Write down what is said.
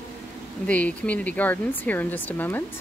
The community gardens here in just a moment.